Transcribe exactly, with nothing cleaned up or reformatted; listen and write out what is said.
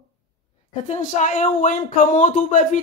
ከትንሣኤው ወይም ከሞቱ በፊት።